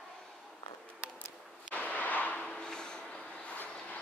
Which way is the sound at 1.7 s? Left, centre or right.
Left.